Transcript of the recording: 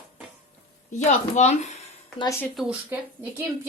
Як вам наші тушки, яким